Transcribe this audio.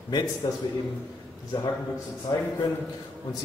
Metz, dass wir eben diese Hakenbüchse zeigen können. Und